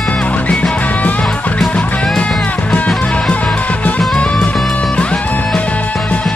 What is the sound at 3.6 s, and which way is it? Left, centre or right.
Music, left.